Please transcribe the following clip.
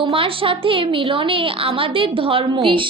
তোমার সাথে মিলনে আমাদের ধর্ম।